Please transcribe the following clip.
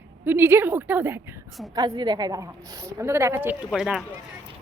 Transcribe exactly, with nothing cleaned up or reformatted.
তুই নিজের মুখটাও দেখ, কাজ দিয়ে দেখাই, দাঁড়া আমি তোকে দেখাচ্ছি একটু পরে, দাঁড়া।